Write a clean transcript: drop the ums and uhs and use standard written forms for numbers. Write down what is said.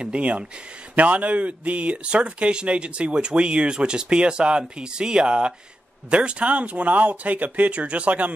Condemned. Now, I know the certification agency which we use, which is PSI and PCI, there's times when I'll take a picture, just like I'm